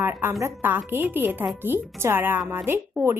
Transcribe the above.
আমরা তাকেই দিয়ে থাকি যারা আমাদের।